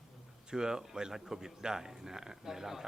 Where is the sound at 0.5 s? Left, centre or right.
Centre.